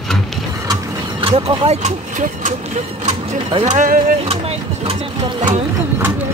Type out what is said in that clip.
देखो गाइस, चुप चुप चुप चुप।